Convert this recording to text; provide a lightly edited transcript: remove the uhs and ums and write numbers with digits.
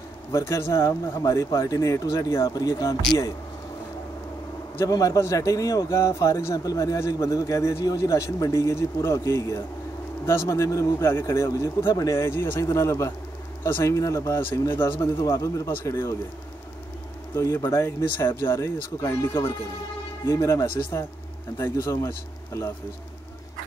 Workers हैं हम, हमारी पार्टी ने A to Z यहाँ पर ये काम किया है। जब हमारे पास डाटा ही नहीं होगा, फॉर एग्जांपल मैंने आज एक बंदे को कह दिया जी, ओ जी राशन बंडी गया जी, पूरा होके ही गया। 10 बंदे मेरे मुंह पे आके खड़े हो गए, जी कुत्थै बंडेआ है जी, असें तो ना लब्भा, असें भी ना लब्भा, असें भी ना। 10 बंदे तो वहाँ पे मेरे पास खड़े हो गए। तो ये बड़ा एक मिसहैप जा रहा है, इसको काइंडली कवर करें। ये मेरा मैसेज था and thank you so much. अल्लाह हाफिज़।